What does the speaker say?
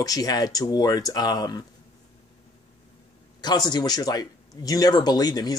She had towards Constantine, where she was like, you never believed him. He's